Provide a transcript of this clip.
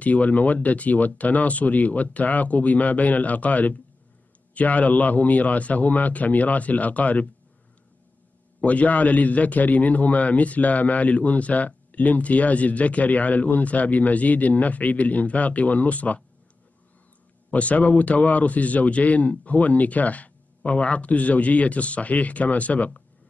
والمودة والتناصر والتعاقب ما بين الأقارب، جعل الله ميراثهما كميراث الأقارب، وجعل للذكر منهما مثل ما للأنثى، لامتياز الذكر على الأنثى بمزيد النفع بالإنفاق والنصرة. وسبب توارث الزوجين هو النكاح، وهو عقد الزوجية الصحيح كما سبق.